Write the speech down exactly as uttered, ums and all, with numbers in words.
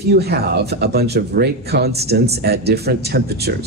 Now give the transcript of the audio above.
You have a bunch of rate constants at different temperatures.